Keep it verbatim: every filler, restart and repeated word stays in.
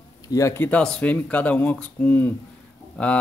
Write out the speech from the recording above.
E aqui tá as fêmeas, cada uma com a